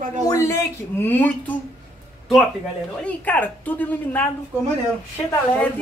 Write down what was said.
Moleque, muito top, galera. Olha aí, cara, tudo iluminado. Ficou maneiro. Cheio da LED.